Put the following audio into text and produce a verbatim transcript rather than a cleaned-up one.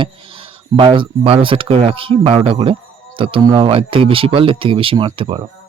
বারো বারো সেট করে রাখি, বারোটা করে। তো তোমরাও এর থেকে বেশি পারলে এর থেকে বেশি মারতে পারো।